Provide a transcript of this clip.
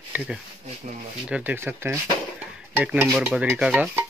ठीक है, एक नंबर। इधर देख सकते हैं एक नंबर बदरिका का।